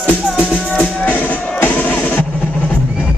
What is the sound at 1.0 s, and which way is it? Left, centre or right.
Music, left.